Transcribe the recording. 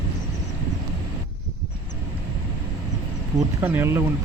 పూర్తిగా నీళ్ళలో.